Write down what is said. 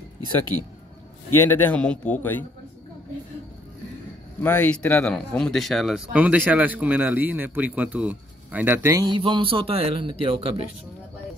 Isso aqui. E ainda derramou um pouco aí. Mas tem nada não. Vamos deixar elas comendo ali, né? Por enquanto ainda tem. E vamos soltar elas, né? Tirar o cabresto.